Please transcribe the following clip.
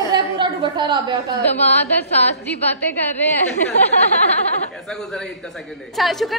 पूरा दुपट्टा राबिया का। दामाद और सास जी बातें कर रहे हैं। कैसा गुजरा ईद का सेकंड डे? अच्छा, शुक्र।